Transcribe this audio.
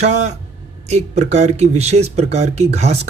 एक प्रकार की विशेष प्रकार की घास।